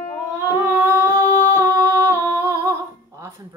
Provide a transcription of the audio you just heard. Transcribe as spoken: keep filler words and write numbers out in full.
Often.